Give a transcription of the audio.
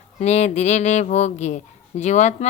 ने दिलेले भोग घे. जीवात्मा.